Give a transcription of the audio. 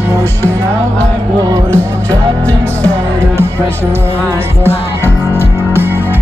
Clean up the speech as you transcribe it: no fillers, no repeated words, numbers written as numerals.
Washing out like water, trapped inside a pressurized box.